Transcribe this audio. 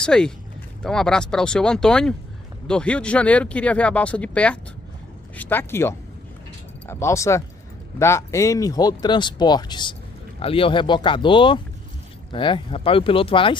Isso aí. Então um abraço para o seu Antônio, do Rio de Janeiro, queria ver a balsa de perto. Está aqui, ó. A balsa da M Rodotransportes. Ali é o rebocador, né? Rapaz, o piloto vai lá em